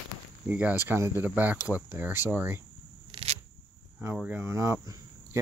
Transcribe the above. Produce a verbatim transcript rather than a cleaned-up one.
You guys kinda did a backflip there, sorry. Now we're going up.